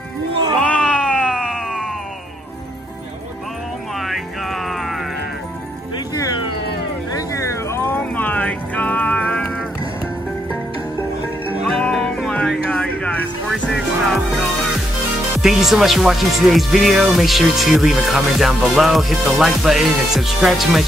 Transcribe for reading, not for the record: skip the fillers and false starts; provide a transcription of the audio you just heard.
Wow! Oh my God. Thank you. Thank you. Oh my God. Oh my God, you guys. $46,000. Thank you so much for watching today's video. Make sure to leave a comment down below, hit the like button, and subscribe to my